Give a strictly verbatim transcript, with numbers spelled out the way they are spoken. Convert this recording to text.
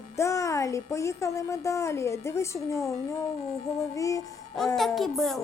Далі, поїхали ми далі. Дивись, що в нього, в нього в голові. Он так и был.